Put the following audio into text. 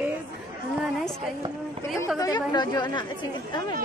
Hala, nice kayo. Tuyok ka ba? Tuyok dojo na. Sige, ah,